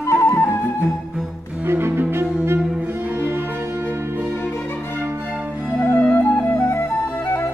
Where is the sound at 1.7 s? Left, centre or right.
Right.